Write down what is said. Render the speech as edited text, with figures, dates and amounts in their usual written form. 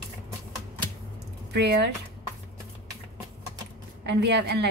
Prayer, and we have enlightenment.